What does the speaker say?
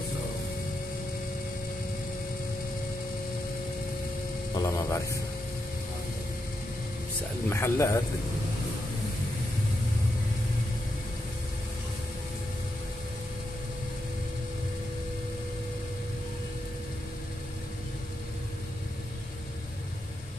والله ما بعرف، سأل المحلات.